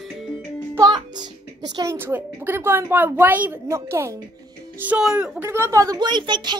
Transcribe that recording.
But let's get into it. We're going to go in by wave, not game. So we're going to go by the wave they came.